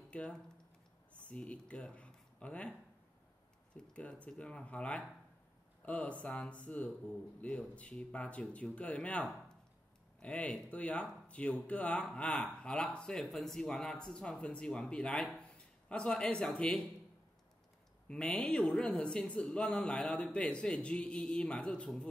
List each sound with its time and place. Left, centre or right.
0.1 s speech: centre
3.7 s speech: centre
15.5 s a sound: centre
16.4 s speech: centre
18.0 s speech: centre